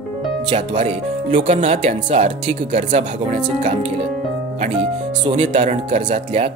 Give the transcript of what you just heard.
ज्याद्वारे लोकांना त्यांचं आर्थिक गरजा भागवण्याचं काम केलं आणि सोने तारण कर्जातल्या.